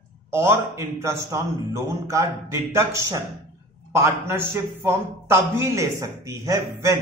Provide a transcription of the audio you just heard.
और interest on loan का deduction partnership firm तभी ले सकती है